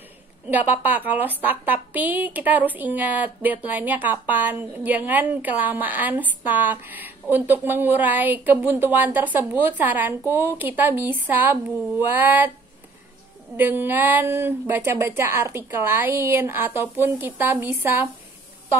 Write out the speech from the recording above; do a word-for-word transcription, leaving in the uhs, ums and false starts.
Nggak apa-apa kalau stuck, tapi kita harus ingat deadline-nya kapan. Jangan kelamaan stuck. Untuk mengurai kebuntuan tersebut, saranku kita bisa buat dengan baca-baca artikel lain, ataupun kita bisa.